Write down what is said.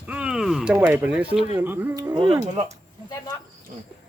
จังไหวปานนี้ซื้อ โอ้ยเนาะ แซ่บเนาะ